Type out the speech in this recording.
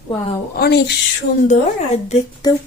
Wow, অনেক সুন্দর আর দেখতেও।